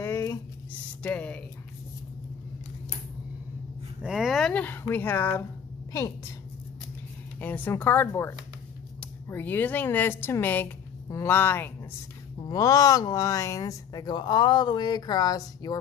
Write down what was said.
Stay. Then we have paint and some cardboard. We're using this to make lines, long lines that go all the way across your